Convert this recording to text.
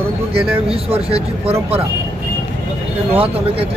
परंतु गेल्या 20 वर्षाची परंपरा हे लोहा तालुक्यातले.